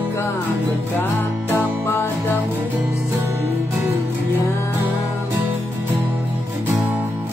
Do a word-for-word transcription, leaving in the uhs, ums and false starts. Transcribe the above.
Kan berkata padamu sejujurnya.